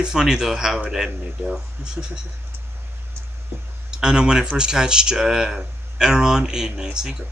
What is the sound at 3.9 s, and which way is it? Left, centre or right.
Speech, centre.